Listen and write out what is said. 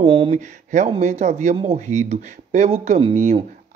Homem realmente havia morrido pelo caminho.